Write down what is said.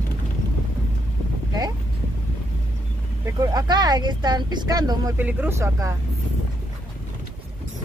¿Qué? Acá están pescando, muy peligroso acá.